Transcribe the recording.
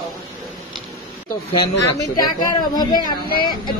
তো ফ্যানও আমি টাকার অভাবে আপনি।